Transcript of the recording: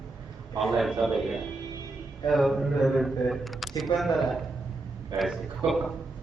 Online चालू आहे का? हो, शिकवण जरा. काय शिकव?